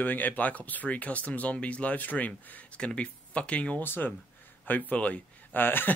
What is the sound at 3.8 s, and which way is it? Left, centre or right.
Speech, left.